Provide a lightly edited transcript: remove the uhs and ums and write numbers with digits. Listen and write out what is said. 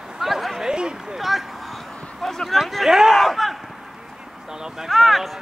Yeah! Stand up, Max, stand up.